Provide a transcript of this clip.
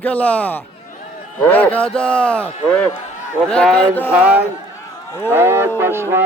খেলা, দেখা যাক। ও ফাইন ফাইন। ও।